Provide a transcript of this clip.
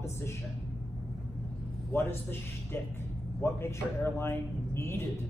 Proposition. What is the shtick? What makes your airline needed?